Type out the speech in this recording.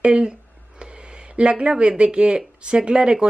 La clave de que se aclare con